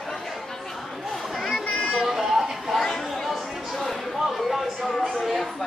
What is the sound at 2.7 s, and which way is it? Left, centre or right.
Chatter, centre.